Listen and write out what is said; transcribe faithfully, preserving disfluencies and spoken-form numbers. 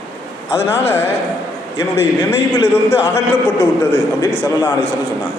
அதனால என்னுடைய நினைவிலிருந்து அகற்றப்பட்டு விட்டது அப்படின்னு ஸல்லல்லாஹு அலைஹி வஸல்லம் சொன்னாங்க.